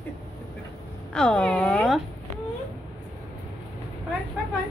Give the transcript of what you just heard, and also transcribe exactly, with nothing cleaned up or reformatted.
Aww. Bye, bye, bye.